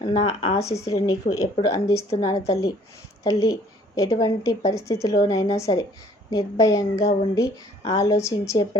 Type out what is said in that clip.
నా ఆశీస్సులు నీకు ఎప్పుడు అందిస్తున్నాను తల్లి. తల్లి, ఎటువంటి పరిస్థితిలోనైనా సరే నిర్భయంగా ఉండి ఆలోచించే.